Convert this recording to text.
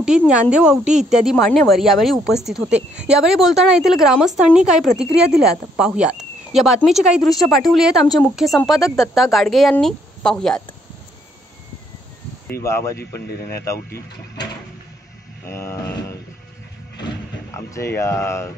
औटी, ज्ञानदेव औटी इत्यादी मान्यवर यावेळी उपस्थित होते. यावेळी बोलताना येथील ग्रामस्थांनी काय प्रतिक्रिया दिल्यात पाहुयात. या बातमीची काही दृश्य पाठवली आहेत आमचे मुख्य संपादक दत्ता गाडगे यांनी, पाहुयात. बाबाजी पंढरीनाथ औटी आमच्या या.